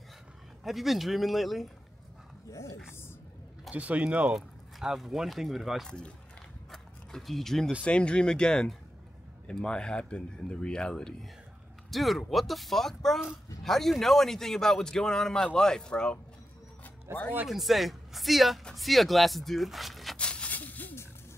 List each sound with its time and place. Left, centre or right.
0.7 s speech: centre
2.5 s speech: left
3.7 s speech: centre
4.4 s speech: centre
6.7 s a sound: centre
7.8 s a man's voice: centre
11.9 s a man's voice: centre
17.1 s speech: right
17.5 s speech: centre
20.2 s a sound: centre